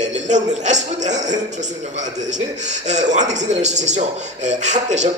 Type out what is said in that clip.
للون الأسود، تفسرنا بعد شنو. وعندك زاد l'association حتى.